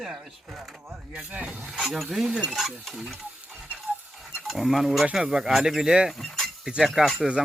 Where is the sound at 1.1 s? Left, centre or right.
Right.